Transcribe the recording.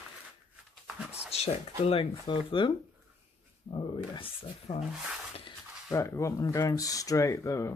Let's check the length of them. Oh yes, they're fine. Right, we want them going straight though.